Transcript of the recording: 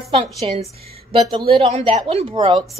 Functions, but the lid on that one broke. So